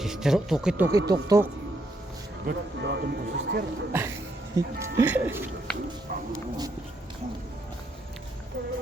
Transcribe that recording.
Sister, tuki tuki tuk tuk. Good. Welcome ko, sister.